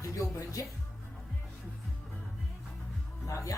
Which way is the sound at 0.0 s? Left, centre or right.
Left.